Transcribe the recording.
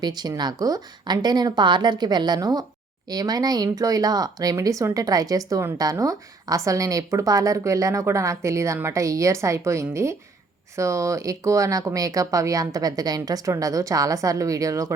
అనిపించింది నాకు. అంటే నేను పార్లర్కి వెళ్ళను. ఏమైనా ఇంట్లో ఇలా రెమెడీస్ ఉంటే ట్రై చేస్తూ ఉంటాను. అసలు నేను ఎప్పుడు పార్లర్కి వెళ్ళానో కూడా నాకు తెలియదు అనమాట. ఇయర్స్ అయిపోయింది. సో ఎక్కువ నాకు మేకప్ అవి అంత పెద్దగా ఇంట్రెస్ట్ ఉండదు. చాలాసార్లు వీడియోలో కూడా.